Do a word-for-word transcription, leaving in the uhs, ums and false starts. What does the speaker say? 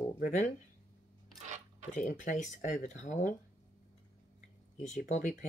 Ribbon, put it in place over the hole. Use your bobby pin.